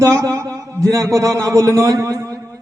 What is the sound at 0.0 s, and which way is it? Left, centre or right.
A man's voice, right.